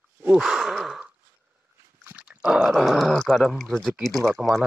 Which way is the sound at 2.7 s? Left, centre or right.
Centre.